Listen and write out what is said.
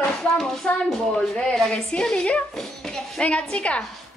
Los vamos a envolver, ¿a que sí, Alilla? Venga, chicas.